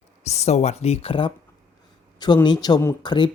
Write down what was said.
สวัสดีครับ ช่วงนี้ชมคลิป